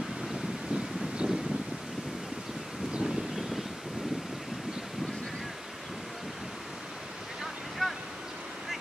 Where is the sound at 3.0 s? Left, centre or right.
Centre.